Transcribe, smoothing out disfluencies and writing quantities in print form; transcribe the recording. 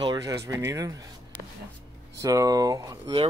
Colors as we need them. So there.